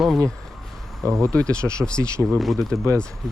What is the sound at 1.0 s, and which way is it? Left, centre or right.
Speech, right.